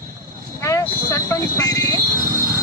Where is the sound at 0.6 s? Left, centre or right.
Left.